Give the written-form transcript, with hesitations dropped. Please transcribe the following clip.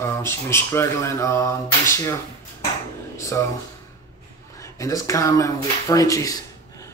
She's been struggling this year. So, and it's common with Frenchies.